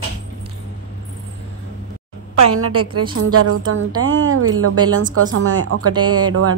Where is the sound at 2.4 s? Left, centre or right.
Right.